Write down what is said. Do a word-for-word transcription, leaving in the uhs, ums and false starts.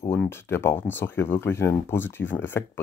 Und der Bowdenzug hier wirklich einen positiven Effekt bringt.